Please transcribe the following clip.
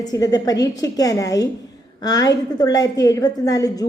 ചിലത് പരീക്ഷിക്കാനായി 1974.